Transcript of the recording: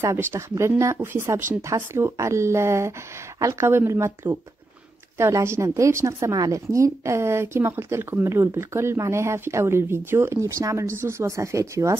باش تخمر لنا وفيسع باش نتحصلوا على القوام المطلوب. تو العجينة نتاعي باش نقسمها على اثنين. كيما قلت لكم من الأول بالكل، معناها في أول الفيديو، اني باش نعمل زوز وصفات في.